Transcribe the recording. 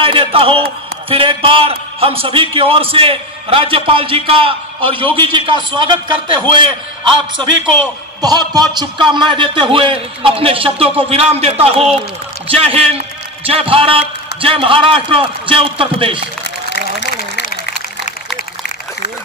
देता हूं। फिर एक बार हम सभी की ओर से राज्यपाल जी का और योगी जी का स्वागत करते हुए आप सभी को बहुत बहुत शुभकामनाएं देते हुए अपने शब्दों को विराम देता हूं। जय हिंद, जय भारत, जय महाराष्ट्र, जय उत्तर प्रदेश।